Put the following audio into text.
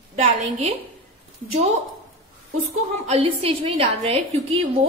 डालेंगे, जो उसको हम अर्ली स्टेज में ही डाल रहे हैं क्योंकि वो